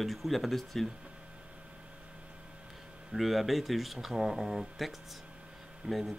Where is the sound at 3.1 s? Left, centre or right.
Centre.